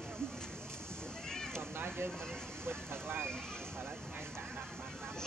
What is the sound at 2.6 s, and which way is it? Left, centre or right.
Speech, right.